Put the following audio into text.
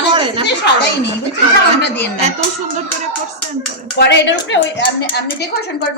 করেন, আপনি সাদাই নেই, বুঝছেন? সাবানটা দিয়েন না। এত সুন্দর করে করছেন, করেন। পরে এটার উপরে ওই আপনি ডেকোরেশন করেন।